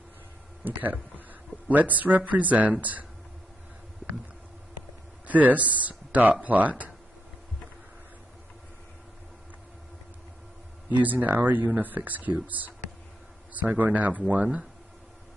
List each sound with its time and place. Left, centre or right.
1.7 s speech: right
5.2 s speech: right
10.9 s a man's voice: right